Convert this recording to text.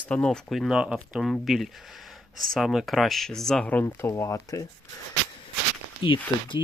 Установкою на автомобіль саме краще загрунтувати. І тоді.